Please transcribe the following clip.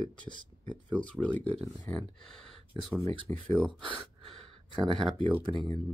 It feels really good in the hand. This one makes me feel kind of happy opening and